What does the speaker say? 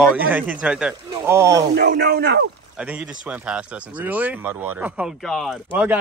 Oh, yeah, he's right there. No, no, no, no, no. I think he just swam past us into the mud water. Really? Oh, God. Well, guys,